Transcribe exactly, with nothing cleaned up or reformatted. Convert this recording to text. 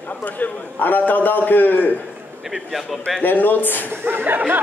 En attendant que les notes.